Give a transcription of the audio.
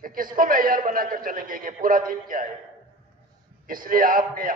कि किसको मेयार बनाकर चलेंगे कि पूरा दिन क्या है। इसलिए आपने।